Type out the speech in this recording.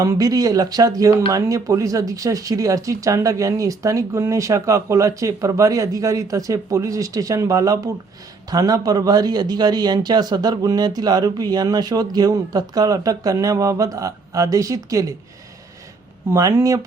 गांभीर्य लक्षात घेऊन माननीय पोलीस अधीक्षक श्री अर्चित चांडक यांनी स्थानिक गुन्हे शाखा अकोलाचे प्रभारी अधिकारी तसेच पोलीस स्टेशन बालापूर ठाणा प्रभारी अधिकारी यांच्या सदर गुन्ह्यातील आरोपी यांना शोध घेऊन तत्काळ अटक करण्याबाबत आदेशित केले. माननीय.